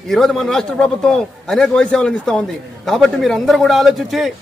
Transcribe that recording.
ఈ రోజు మన రాష్ట్ర ప్రభుత్వం అనేక వైద్య సేవలు అందిస్తూ ఉంది. కాబట్టి మీరు అందరూ కూడా ఆలోచించి.